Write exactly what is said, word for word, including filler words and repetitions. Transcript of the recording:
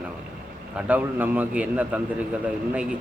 நமக்கு கடவுள் நமக்கு என்ன தந்திருக்கிறதோ இன்னைக்கு.